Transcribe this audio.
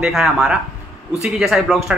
देखा है हमारा, उसी की जैसा ये ब्लॉग स्टार्ट।